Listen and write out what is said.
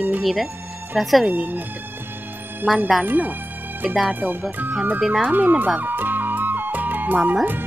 මිහිර රස විඳින්නට. මං දන්නවා එදාට ඔබ හැම දෙනාම එන බව. මම.